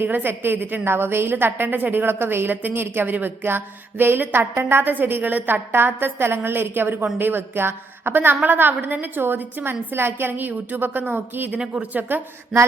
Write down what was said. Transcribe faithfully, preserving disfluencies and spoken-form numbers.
Set ചെയ്തിട്ടുണ്ടാവുക. വെയിൽ തട്ടേണ്ട ചെടികളൊക്കെ വെയിലത്ത് തന്നെയായിരിക്കും അവർ വെക്കുക. വെയിൽ തട്ടണ്ടാത്ത ചെടികൾ തട്ടാത്ത സ്ഥലങ്ങളിലായിരിക്കും അവർ കൊണ്ടുപോയി വെക്കുക. അപ്പൊ നമ്മളത് അവിടെ തന്നെ ചോദിച്ച് മനസ്സിലാക്കി, അല്ലെങ്കിൽ യൂട്യൂബൊക്കെ നോക്കി ഇതിനെക്കുറിച്ചൊക്കെ.